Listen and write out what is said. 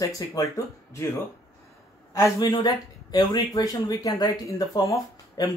X equal to 0. As we know that every equation we can write in the form of m.